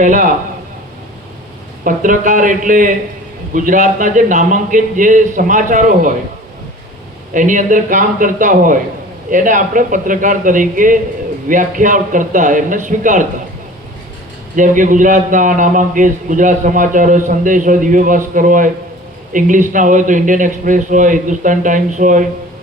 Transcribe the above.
પહેલાં પત્રકાર એટલે ગુજરાતના જે નામાંકિત જે સમાચારો હોય એની અંદર કામ કરતા હોય એને આપણે પત્રકાર તરીકે વ્યાખ્યા કરતા, એમને સ્વીકારતા. જેમ કે ગુજરાતના નામાંકિત ગુજરાત સમાચાર હોય, સંદેશ હોય, દિવ્ય ભાસ્કર હોય, ઇંગ્લિશના હોય તો ઇન્ડિયન એક્સપ્રેસ હોય, હિન્દુસ્તાન ટાઈમ્સ હોય.